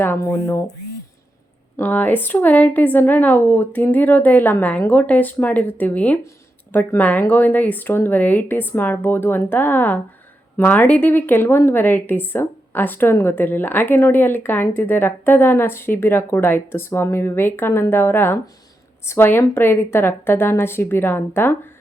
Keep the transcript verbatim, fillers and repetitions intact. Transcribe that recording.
ಜಾಮೂನು, ಎಷ್ಟು ವೆರೈಟೀಸ್ ಅಂದರೆ ನಾವು ತಿಂದಿರೋದೇ ಇಲ್ಲ. ಮ್ಯಾಂಗೋ ಟೇಸ್ಟ್ ಮಾಡಿರ್ತೀವಿ, ಬಟ್ ಮ್ಯಾಂಗೋಯಿಂದ ಇಷ್ಟೊಂದು ವೆರೈಟೀಸ್ ಮಾಡ್ಬೋದು ಅಂತ ಮಾಡಿದ್ದೀವಿ ಕೆಲವೊಂದು ವೆರೈಟೀಸ್, ಅಷ್ಟೊಂದು ಗೊತ್ತಿರಲಿಲ್ಲ. ಹಾಗೆ ನೋಡಿ, ಅಲ್ಲಿ ಕಾಣ್ತಿದೆ ರಕ್ತದಾನ ಶಿಬಿರ ಕೂಡ ಇತ್ತು. ಸ್ವಾಮಿ ವಿವೇಕಾನಂದ ಅವರ ಸ್ವಯಂ ಪ್ರೇರಿತ ರಕ್ತದಾನ ಶಿಬಿರ ಅಂತ.